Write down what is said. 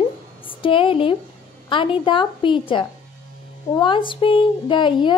Stay Live, Anitha Peter. Vajpayee the Year.